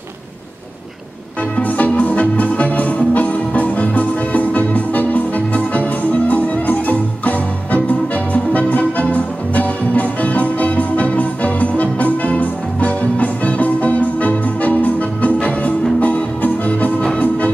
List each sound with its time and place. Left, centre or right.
1.6 s music: left